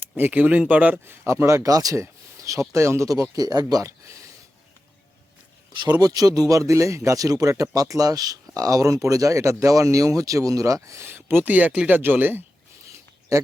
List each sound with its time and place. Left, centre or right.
0.2 s speech: right
1.6 s speech: right
3.1 s speech: right
5.9 s speech: right
8.5 s speech: right
11.0 s speech: right
11.9 s speech: right